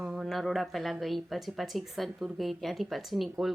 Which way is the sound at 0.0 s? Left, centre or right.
Centre.